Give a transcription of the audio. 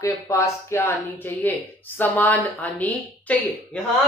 पास क्या आनी चाहिए, समान आनी चाहिए। यहां।